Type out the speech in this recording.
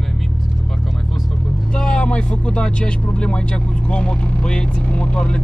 Mit, că parcă a mai fost făcut. Da, am mai făcut, dar aceeași problemă aici cu zgomotul, cu băieții, cu motoarele.